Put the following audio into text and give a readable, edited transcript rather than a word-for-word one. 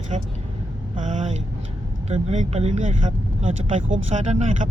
ครับ ไป เติมคันเร่งไปเรื่อยๆครับ เราจะไปโค้งซ้ายด้านหน้าครับ